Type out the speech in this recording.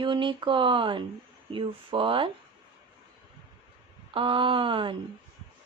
Unicorn. U for urn.